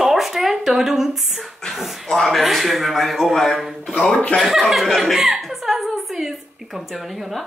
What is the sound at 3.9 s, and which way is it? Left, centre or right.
Speech, left.